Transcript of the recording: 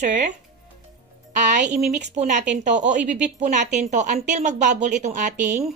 Ay imimix po natin to o ibibit po natin to until magbubble itong ating